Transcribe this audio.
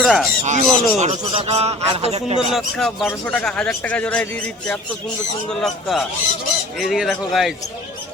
কি বলো? 1200 টাকা আর এত সুন্দর লক্ষা 1200 টাকা, 1000 টাকা জোড়ায় দিয়ে দিচ্ছে, এত সুন্দর সুন্দর লক্ষা। এইদিকে দেখো গাইজ।